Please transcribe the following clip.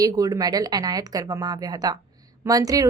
Gold medal એનાયત કરવામાં આવ્યા હતા. મંત્રી.